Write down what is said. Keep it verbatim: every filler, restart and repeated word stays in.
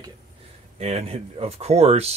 it. And of course,